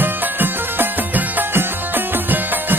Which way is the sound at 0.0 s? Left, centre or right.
Right.